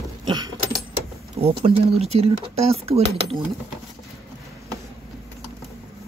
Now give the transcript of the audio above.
Open ചെയ്യണത് ഒരു ചെറിയൊരു ടാസ്ക് പോലെ എനിക്ക് തോന്നി.